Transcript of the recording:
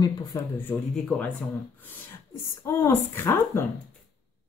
Mais pour faire de jolies décorations en scrap.